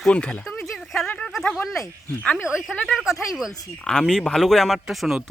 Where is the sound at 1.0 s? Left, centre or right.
Left.